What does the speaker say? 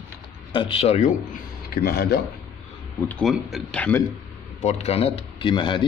هاد ال chariot كيما هذا، وتكون تحمل porte-canette كيما هذه.